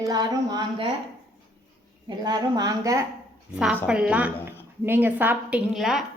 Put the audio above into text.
எல்லாரும் வாங்க, எல்லாரும் வாங்க, சாப்பிட்லாம். நீங்கள் சாப்பிட்டீங்களா?